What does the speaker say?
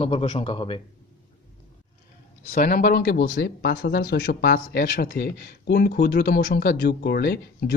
পূর্ণবর্গ সংখ্যা হবে। 6 নম্বর অঙ্কে বলছে 5605 এর সাথে কোন ক্ষুদ্রতম সংখ্যা যোগ করলে।